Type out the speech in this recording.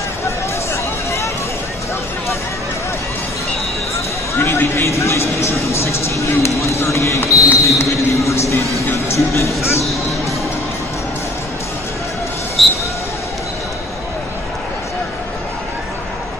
We need the 8th place finisher from 16U 138. Please make your way to the award stand. You've got 2 minutes.